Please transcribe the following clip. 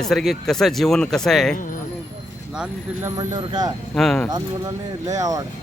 नैसर्गिक कसं जीवन कसं आहे? आणि लहान पिल्ला म्हणल्यावर काय, लहान मुलांनी लय आवड.